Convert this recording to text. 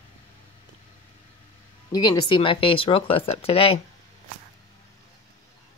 You're getting to see my face real close up today.